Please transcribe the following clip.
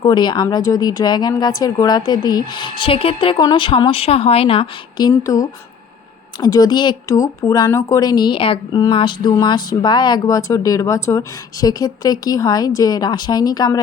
করে আমরা যদি ড্র্যাগন গাছের গোড়াতে দিই, সেক্ষেত্রে কোনো সমস্যা হয় না। কিন্তু যদি একটু পুরানো করে নিই, 1 মাস 2 মাস বা 1 বছর 1.5 বছর, সেক্ষেত্রে কী হয় যে রাসায়নিক আমরা।